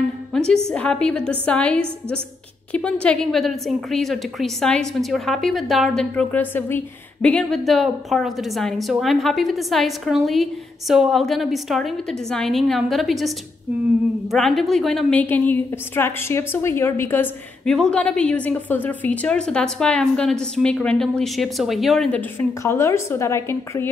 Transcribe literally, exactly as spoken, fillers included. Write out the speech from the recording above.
Once you're happy with the size, just keep on checking whether it's increased or decreased size. Once you're happy with that, then progressively begin with the part of the designing. So I'm happy with the size currently. So I'm gonna be starting with the designing. Now I'm gonna be just mm, randomly going to make any abstract shapes over here because we will gonna be using a filter feature. So that's why I'm gonna just make randomly shapes over here in the different colors so that I can create.